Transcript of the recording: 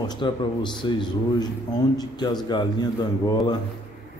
Mostrar para vocês hoje onde que as galinhas da Angola.